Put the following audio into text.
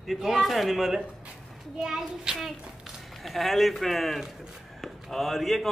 ये कौन सा एनिमल है? ये एलिफेंट। एलिफेंट। और ये कौन?